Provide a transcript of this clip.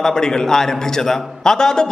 നടപടികൾ ആരംഭിച്ചത്. അതാത്.